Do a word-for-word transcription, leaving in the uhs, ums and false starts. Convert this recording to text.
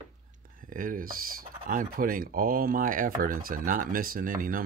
It is, I'm putting all my effort into not missing any numbers.